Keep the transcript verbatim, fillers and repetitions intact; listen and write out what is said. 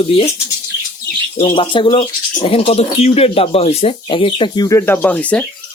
দিয়ে। এবং বাচ্চাগুলো দেখেন কত কিউটের ডাব্বা হয়েছে, এক একটা কিউটের ডাব্বা হয়েছে।